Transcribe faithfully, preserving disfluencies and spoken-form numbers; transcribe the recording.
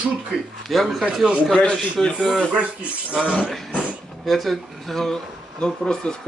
Шуткой. Я бы хотел сказать, что это, Угостить. это ну, ну просто.